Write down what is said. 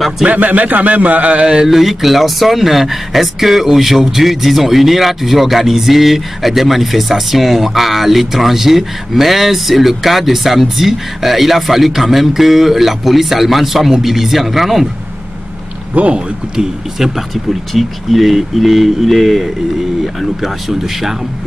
Mais quand même, Loïc Lawson, est-ce qu'aujourd'hui, disons, UNIR a toujours organisé des manifestations à l'étranger, mais c'est le cas de samedi, il a fallu quand même que la police allemande soit mobilisée en grand nombre. Bon, écoutez, c'est un parti politique, il est en opération de charme.